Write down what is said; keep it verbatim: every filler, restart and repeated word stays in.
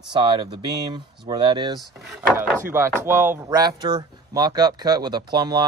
Side of the beam is where that is. I got a two by twelve rafter mock-up cut with a plumb line.